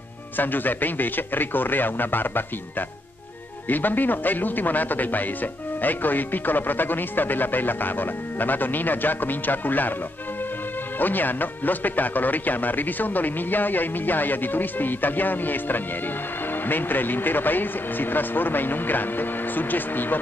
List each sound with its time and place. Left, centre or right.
0.4 s speech: left
3.6 s speech: left
11.0 s speech: left